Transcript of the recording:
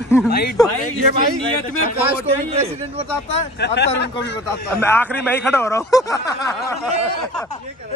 भाई ये भाई नियत में आकाश को भी प्रेसिडेंट बताता है और तरुण को भी बताता है। मैं आखिरी में ही खड़ा हो रहा हूँ।